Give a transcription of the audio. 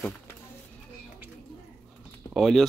Olha.